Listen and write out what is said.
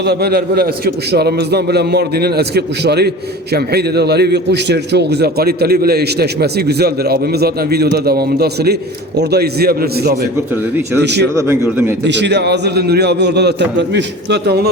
Da böyle böyle eski kuşlarımızdan böyle Mardin'in eski kuşları Şemhi dedikleri bir kuştur. Çok güzel kaliteli, böyle eşleşmesi güzeldir. Abimiz zaten videoda devamında söylüyor. Orada izleyebilirsiniz abi. Dişi yoktur dedi. İçeride dışarıda ben gördüm yani. Dişi de hazırdır Nuri abi orada da tepletmiş. Zaten onlar.